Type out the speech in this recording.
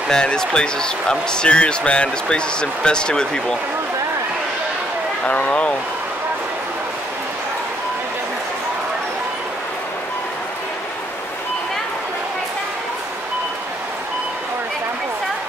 Man, this place is, I'm serious, man. This place is infested with people. I don't know.